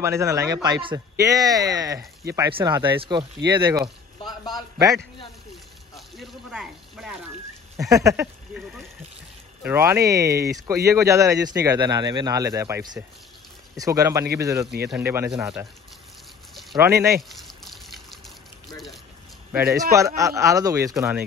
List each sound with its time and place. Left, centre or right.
0.0 s speech: centre
4.2 s a sound: centre
4.7 s speech: centre
5.9 s a sound: centre
7.7 s speech: centre
9.6 s speech: centre
16.7 s water: centre
19.5 s speech: centre